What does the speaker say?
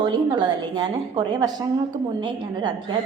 ജോലി എന്നുള്ളതല്ലേ. ഞാൻ കുറേ വർഷങ്ങൾക്ക് മുന്നേ ഞാനൊരു അധ്യാപക.